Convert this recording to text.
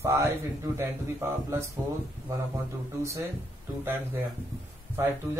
5 into 10 to the power plus 4, 1 upon 2, 2 से 2 times गया, 5 2।